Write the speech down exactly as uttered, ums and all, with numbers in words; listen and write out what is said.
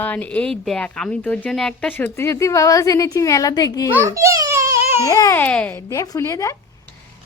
এই দেখ, আমি তোর জন্য একটা সত্যি সত্যি বাবালস এনেছি মেলা থেকে। হ্যাঁ, দেখ, ফুলিয়ে দেখ।